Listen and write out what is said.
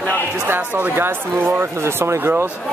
Now they just asked all the guys to move over because there's so many girls.